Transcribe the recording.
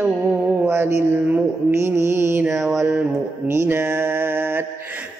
وللمؤمنين والمؤمنات.